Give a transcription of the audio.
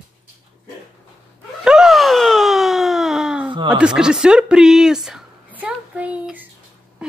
А ты скажи сюрприз. Сюрприз.